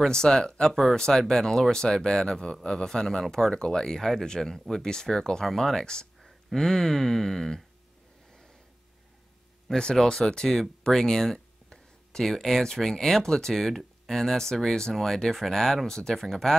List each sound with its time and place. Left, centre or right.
0.0 s a man's voice: centre
9.8 s a man's voice: centre